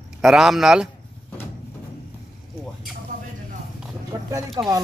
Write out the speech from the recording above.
آرام نال۔